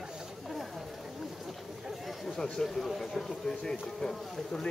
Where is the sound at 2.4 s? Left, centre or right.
Centre.